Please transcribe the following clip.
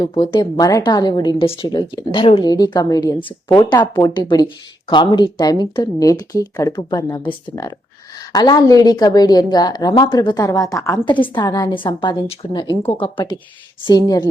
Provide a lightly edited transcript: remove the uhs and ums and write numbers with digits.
పోతే మన టాలీవుడ్ ఇండస్ట్రీలో ఎందరో లేడీ కమేడియన్స్ పోటా పోటీపడి కామెడీ టైమింగ్తో నేటికి కడుపుబ్బా నవ్విస్తున్నారు. అలా లేడీ కమేడియన్గా రమాప్రభ తర్వాత అంతటి స్థానాన్ని సంపాదించుకున్న ఇంకొకప్పటి సీనియర్.